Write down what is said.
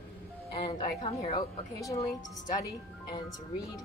And I come here occasionally to study and to read.